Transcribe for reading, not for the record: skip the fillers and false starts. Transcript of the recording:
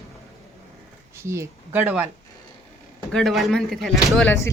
ही एक गडवाल, गडवाल म्हणते त्याला, डोला.